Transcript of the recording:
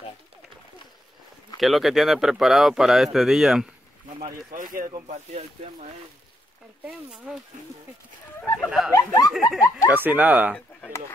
¿Qué es lo que tiene preparado para este día? La Marisol quiere compartir el tema, El tema, ¿no? Casi nada.